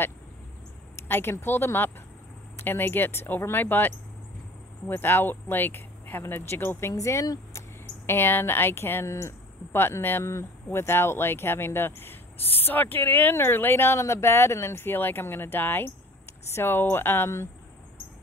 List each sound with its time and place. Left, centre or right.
1.0 s a sound: left
1.3 s speech: left
6.9 s speech: left
8.1 s speech: left